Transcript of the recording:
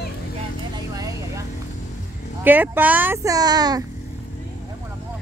¿Qué pasa?